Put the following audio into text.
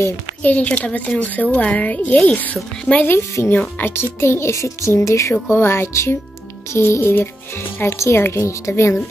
Porque a gente já tava sem um celular e é isso. Mas enfim, ó, aqui tem esse Kinder Chocolate, que ele... Aqui, ó, gente, tá vendo?